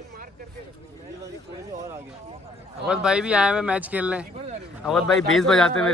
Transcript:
अवध भाई भी आए हुए मैच खेलने। अवध भाई बेस बजाते हैं।